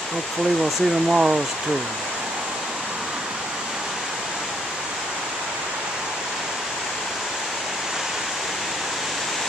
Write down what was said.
Hopefully we'll see tomorrow's too.